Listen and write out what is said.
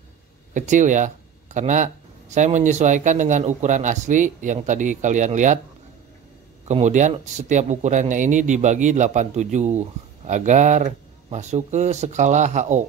kecil ya, karena saya menyesuaikan dengan ukuran asli yang tadi kalian lihat. Kemudian setiap ukurannya ini dibagi 87 agar masuk ke skala HO.